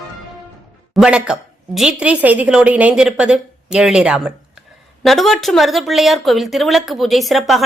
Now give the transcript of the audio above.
வணக்கம். G3 செய்திகளோடு இணைந்திருப்பது எழிலிராமன். நடுவாற்று மருதப்பிள்ளையார் கோவில் திருவிளக்கு பூஜை சிறப்பாக